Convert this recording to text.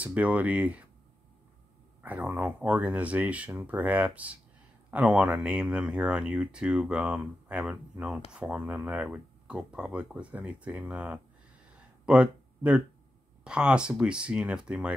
Disability, I don't know, organization perhaps. I don't want to name them here on YouTube. I haven't, you know, informed them that I would go public with anything. But they're possibly seeing if they might